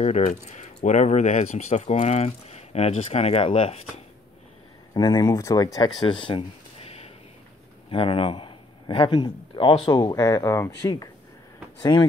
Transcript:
Or whatever. They had some stuff going on, and I just kind of got left. And then they moved to like Texas, and I don't know. It happened also at Sheik. Same.